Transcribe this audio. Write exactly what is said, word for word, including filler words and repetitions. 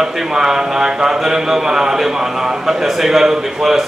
మా నా యొక్క ఆధ్వర్యంలో మన మన అనపర్తి ఎస్ఐ గారు, బిక్కవోలు.